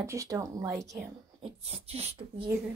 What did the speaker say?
I just don't like him. It's just weird.